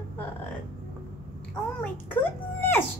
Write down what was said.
Oh my goodness!